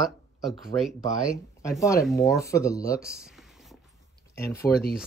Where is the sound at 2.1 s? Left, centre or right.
Centre.